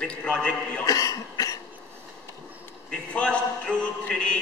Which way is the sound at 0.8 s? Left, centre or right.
Left.